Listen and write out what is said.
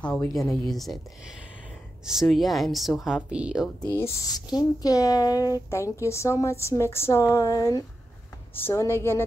How we gonna use it. So yeah, I'm so happy of this skincare. Thank you so much, Mixon. So na gonna.